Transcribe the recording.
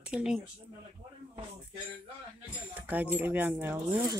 Такая деревянная ложа.